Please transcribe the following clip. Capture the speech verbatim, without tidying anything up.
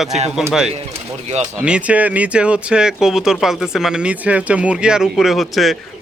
আচ্ছা খোকন ভাই, মুরগিও আছে অনেক। নিচে নিচে হচ্ছে কবুতর পালতেছে, মানে নিচে হচ্ছে মুরগি আর উপরে হচ্ছে।